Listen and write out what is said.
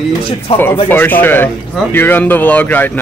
You should talk about your For sure. Huh? You're on the vlog right now.